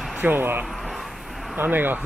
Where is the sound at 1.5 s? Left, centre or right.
Right.